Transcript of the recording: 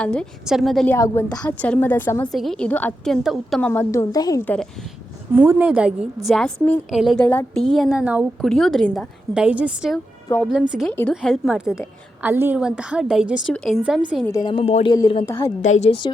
ಅಂದರೆ ಚರ್ಮದಲ್ಲಿ ಆಗುವಂತಹ ಚರ್ಮದ ಸಮಸ್ಯೆಗೆ ಇದು ಅತ್ಯಂತ ಉತ್ತಮ ಮದ್ದು ಅಂತ ಹೇಳ್ತಾರೆ. ಮೂರನೇದಾಗಿ ಜಾಸ್ಮಿನ್ ಎಲೆಗಳ ಟೀಯನ್ನು ನಾವು ಕುಡಿಯೋದ್ರಿಂದ ಡೈಜೆಸ್ಟಿವ್ ಪ್ರಾಬ್ಲಮ್ಸ್ಗೆ ಇದು ಹೆಲ್ಪ್ ಮಾಡ್ತದೆ. ಅಲ್ಲಿರುವಂತಹ ಡೈಜೆಸ್ಟಿವ್ ಎನ್ಸೈಮ್ಸ್ ಏನಿದೆ, ನಮ್ಮ ಬಾಡಿಯಲ್ಲಿರುವಂತಹ ಡೈಜೆಸ್ಟಿವ್.